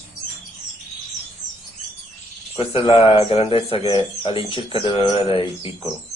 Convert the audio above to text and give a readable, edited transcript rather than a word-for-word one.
Questa è la grandezza che all'incirca deve avere il piccolo.